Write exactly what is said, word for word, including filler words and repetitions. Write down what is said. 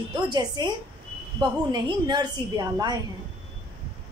तो जैसे बहू नहीं नर्स ही ब्याह लाए हैं।